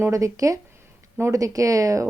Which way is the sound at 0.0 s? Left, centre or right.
Right.